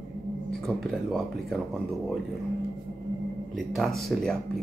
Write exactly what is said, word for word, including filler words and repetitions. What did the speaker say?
Il copyright lo applicano quando vogliono, le tasse le applicano.